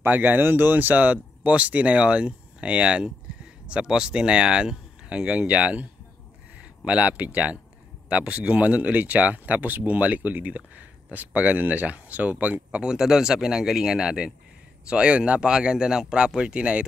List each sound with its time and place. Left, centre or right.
0.0 s speech: right
12.9 s speech: centre